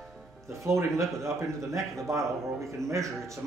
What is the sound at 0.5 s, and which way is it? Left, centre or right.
Speech, right.